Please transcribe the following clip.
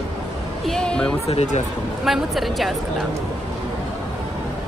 Yay! Maimuță regească. Maimuță regească, da.